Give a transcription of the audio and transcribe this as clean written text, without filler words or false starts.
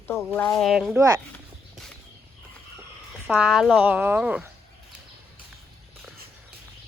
ตกแรงด้วย ฟ้าร้อง